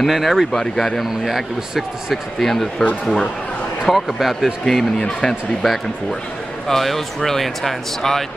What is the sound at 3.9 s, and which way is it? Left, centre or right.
Speech, centre.